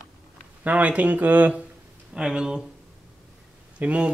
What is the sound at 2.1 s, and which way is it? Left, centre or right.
Speech, centre.